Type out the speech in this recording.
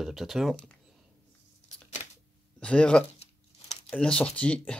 L'adaptateur vers la sortie.